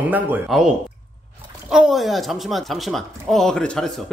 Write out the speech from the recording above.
난 거예요. 아오. 야, 잠시만, 잠시만. 그래, 잘했어.